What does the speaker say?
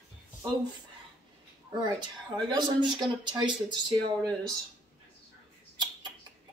Oof. Alright, I guess I'm just gonna taste it to see how it is.